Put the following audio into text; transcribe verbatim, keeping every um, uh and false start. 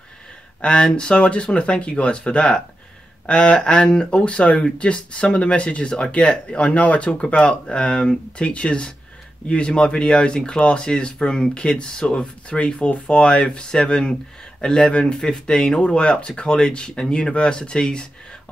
And so I just want to thank you guys for that. Uh, and also just some of the messages I get. I know I talk about um, teachers using my videos in classes from kids sort of three, four, five, seven, eleven, fifteen, all the way up to college and universities.